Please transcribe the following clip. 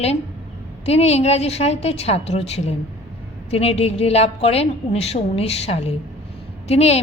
তিনি ইংরাজি সাহিত্যের ছাত্র ছিলেন। তিনি ডিগ্রি লাভ করেন 1919 সালে। তিনি।